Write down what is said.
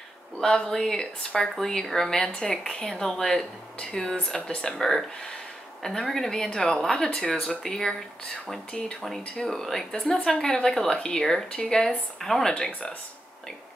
Lovely, sparkly, romantic, candlelit twos of December. And then we're gonna be into a lot of twos with the year 2022. Like, doesn't that sound kind of like a lucky year to you guys? I don't wanna jinx us. Like,